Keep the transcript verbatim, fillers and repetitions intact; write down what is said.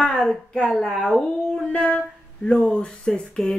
Marca la una, los esqueletos.